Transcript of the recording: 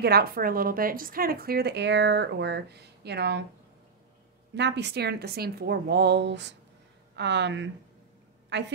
Get out for a little bit, just kind of clear the air, or, you know, not be staring at the same four walls. I